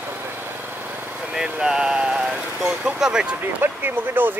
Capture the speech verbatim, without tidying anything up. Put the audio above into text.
Cho nên là chúng tôi không cần phải chuẩn bị bất kỳ một cái đồ gì.